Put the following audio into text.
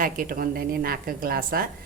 ಹಾಕಿಟ್ಕೊಂಡೇನಿ 4 ಗ್ಲಾಸ.